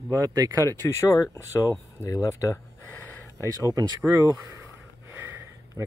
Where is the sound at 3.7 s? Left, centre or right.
Right.